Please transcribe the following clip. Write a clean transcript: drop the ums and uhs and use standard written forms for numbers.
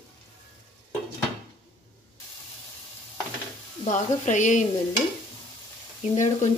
బాగా ఫ్రై అయిందండి. ఇందాక కొంచెం.